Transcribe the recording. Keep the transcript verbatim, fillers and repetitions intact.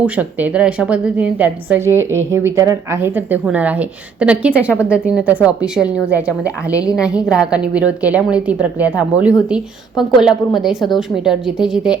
शकते. तर अशा पद्धतीने त्यांचं जे हे वितरण आहे तर ते होणार आहे. तर नक्कीच अशा पद्धतीने तसं ऑफिशियल न्यूज याच्यामध्ये आलेली नाही. ग्राहकांनी विरोध केल्यामुळे ती प्रक्रिया थांबवली होती. पण कोल्हापूरमध्ये सदोष मीटर जिथे जिथे.